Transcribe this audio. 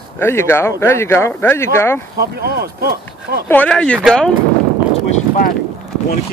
There you go. There you go. There you go. Pump your arms. Pump. Pump. Boy, there you go. Don't twist your body. You want to keep.